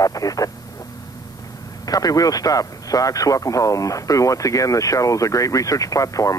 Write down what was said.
Houston. Copy wheel stop. SOX, welcome home. Proving once again the shuttle is a great research platform.